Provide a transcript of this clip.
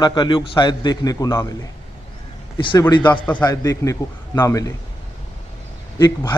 कलयुग शायद देखने को ना मिले, इससे बड़ी दास्तां शायद देखने को ना मिले। एक भाई।